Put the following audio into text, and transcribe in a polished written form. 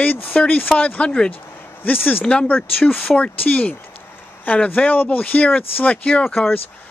3500, this is number 214, and available here at Select Eurokars.